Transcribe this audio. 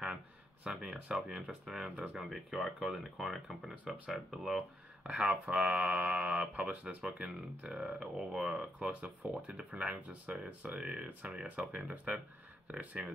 Something yourself you're interested in, there's going to be a QR code in the corner, company's website below. I have published this book in over close to 40 different languages, so it's something yourself you're interested. So you see.